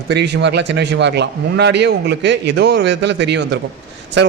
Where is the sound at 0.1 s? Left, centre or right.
Right.